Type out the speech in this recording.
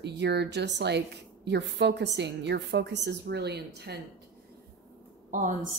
You're just like, you're focusing. Your focus is really intent on